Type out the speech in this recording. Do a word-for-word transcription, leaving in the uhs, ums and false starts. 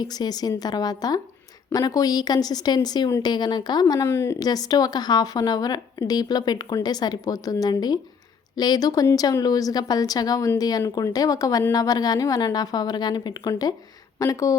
Mix చేసిన తర్వాత మనకు ఈ కన్సిస్టెన్సీ ఉంటే కనుక మనం జస్ట్ ఒక half an hour డీప్లో పెట్టుకుంటే సరిపోతుందండి. లేదు కొంచెం లూజ్గా పల్చగా ఉంది అనుకుంటే ఒక వన్ అవర్ కానీ one and half hour కానీ పెట్టుకుంటే మనకు.